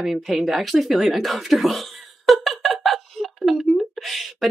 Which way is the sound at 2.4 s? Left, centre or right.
Centre.